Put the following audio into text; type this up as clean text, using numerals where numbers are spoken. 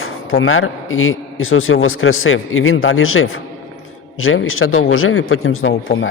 Помер, і Ісус його воскресив, і він далі жив. Жив і ще довго жив, і потім знову помер.